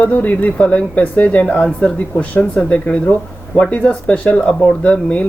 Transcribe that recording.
Read the following passage and answer the questions ಅಂತ ಕೇಳಿದ್ರು. What is a special about the male?